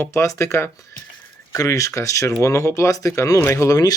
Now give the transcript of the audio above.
Пластика, кришка з червоного пластика. Ну, найголовніше.